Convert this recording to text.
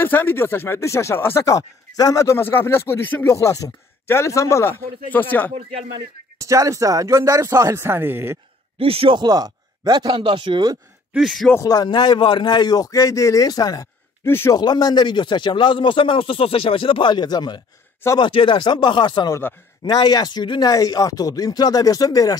Sən video çəkməyə, düş aşağı. Asaka, zəhmət olmasa qapını qoy düşüm, yoxlasın. Gəlibsən bala, sosial. Gəlibsən, göndərib sahil səni. Düş yoxla. Vətəndaşı, düş yoxla, nəyi var, nəyi yox, qeyd eləyib sənə. Düş yoxla, mən də video çəkəm. Lazım olsa mən olsa sosial şəbəkədə paylayacağam bunu. Sabah gedərsən, baxarsan orada. Nəyi əskikdir, nəyi artıqdır. İmtina da versən, verərsən.